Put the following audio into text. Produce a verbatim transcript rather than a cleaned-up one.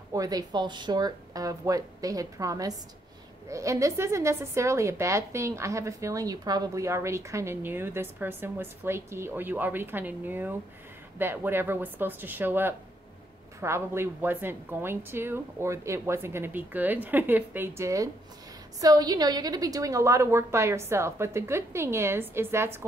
or they fall short of what they had promised. And this isn't necessarily a bad thing. I have a feeling you probably already kind of knew this person was flaky, or you already kind of knew that whatever was supposed to show up probably wasn't going to, or it wasn't gonna be good if they did. So, you know, you're gonna be doing a lot of work by yourself. But the good thing is, is that's going